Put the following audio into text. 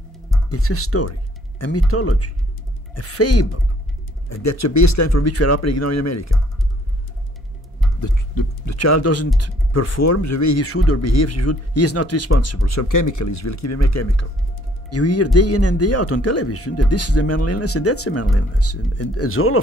It's a story, a mythology, a fable. And that's a baseline from which we are operating now in America. The child doesn't perform the way he should or behaves he should. He is not responsible. Some chemical is will give him a chemical. You hear day in and day out on television that this is a mental illness and that's a mental illness. And Zoloft.